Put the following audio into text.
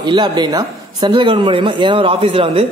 இல்ல அப்படின்னா central government மூலியமா ஏதாவது ஒரு ஆபீஸ்ல வந்து.